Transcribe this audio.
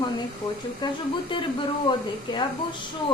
Не хочу. Кажу, бутербродики або що.